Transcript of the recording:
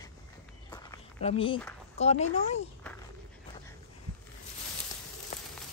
เรามีกอน้อยๆ